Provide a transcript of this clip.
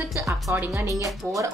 அக்கார்டிங்காக நீங்கள் போகிற.